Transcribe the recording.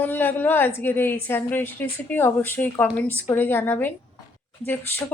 কেমন লাগলো আজকের এই স্যান্ডউইচ রেসিপি অবশ্যই কমেন্টস করে জানাবেন। যে সকল।